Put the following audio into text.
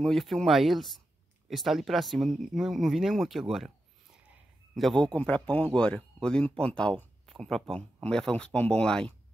Eu ia filmar eles. Eles estão ali pra cima. Não, não vi nenhum aqui agora. Ainda vou comprar pão agora. Vou ali no Pontal comprar pão. A mulher faz uns pão bom lá, hein?